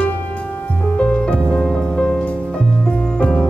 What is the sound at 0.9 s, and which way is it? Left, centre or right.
Music, left.